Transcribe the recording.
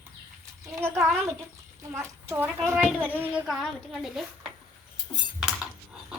നിങ്ങൾക്ക് കാണാൻ പറ്റും, ചോര കളറായിട്ട് വരുന്നത് നിങ്ങൾക്ക് കാണാൻ പറ്റും, കണ്ടില്ലേ?